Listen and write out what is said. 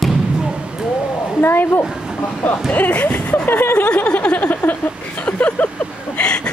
内部。